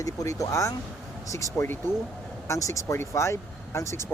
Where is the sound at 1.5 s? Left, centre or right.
Left.